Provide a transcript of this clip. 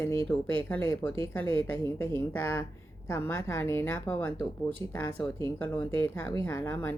Thūpe ghare bodhighare tahiṃ tahiṃ, tā dhammadānena bhavantu pūjitā, sotthiṃ karontedha vihāramaṇḍale.